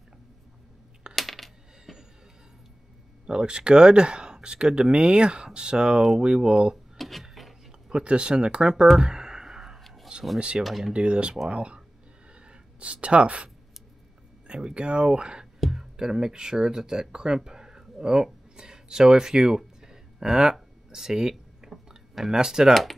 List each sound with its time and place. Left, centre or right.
1.1 s coin: centre
1.9 s a sound: centre
3.3 s speech: right
7.0 s wood: centre
7.9 s speech: right
9.0 s a sound: centre
10.1 s a sound: right
10.6 s speech: right
12.8 s speech: right
14.5 s speech: right
20.9 s a sound: centre
22.3 s speech: centre